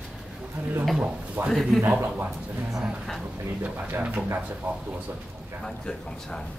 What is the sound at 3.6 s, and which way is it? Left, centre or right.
Speech, right.